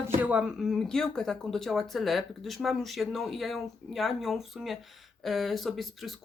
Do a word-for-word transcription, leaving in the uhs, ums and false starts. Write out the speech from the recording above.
Wzięłam mgiełkę taką do ciała Celeb, gdyż mam już jedną i ja, ją, ja nią w sumie e, sobie spryskuję.